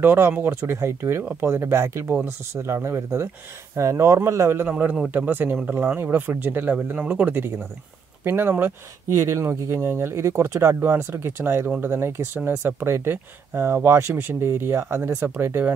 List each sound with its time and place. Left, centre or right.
0.0 s speech: right
4.6 s speech: centre
9.1 s speech: right